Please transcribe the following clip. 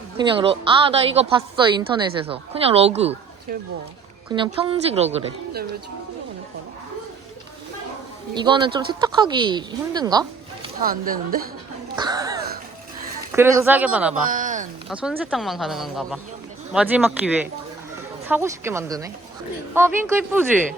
그냥 아, 나 이거 봤어, 인터넷에서. 그냥 러그. 대박. 그냥 평직 러그래. 근데 왜 1,900원에 팔아? 이거는 좀 세탁하기 힘든가? 다 안 되는데? 그래서 싸게 파나 봐. 아, 손 세탁만 가능한가 봐. 마지막 기회. 사고 싶게 만드네. 아, 핑크 이쁘지?